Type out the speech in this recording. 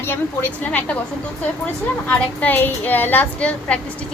আমি পরেছিলাম, একটা বসন্ত উৎসবে পরেছিলাম আর একটা এই last day practice stitching.